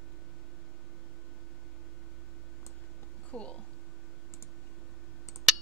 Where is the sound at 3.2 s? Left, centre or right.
Left.